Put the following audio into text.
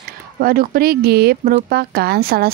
Waduk Brigif merupakan salah